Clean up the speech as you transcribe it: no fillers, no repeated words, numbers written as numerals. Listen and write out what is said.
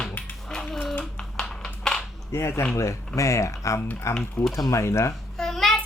แย่จังเลย แม่อำกูดทำไมนะ แม่